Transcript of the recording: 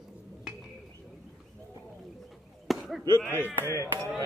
Good hit.